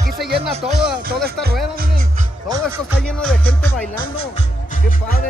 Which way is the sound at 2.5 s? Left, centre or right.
Centre.